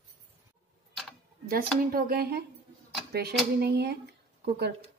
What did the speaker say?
10 minute हो गए हैं, प्रेशर भी नहीं है, कुकर।